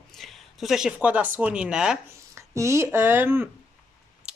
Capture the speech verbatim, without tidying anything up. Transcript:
Tutaj się wkłada słoninę i ym,